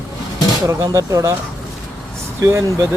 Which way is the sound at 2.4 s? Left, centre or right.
Right.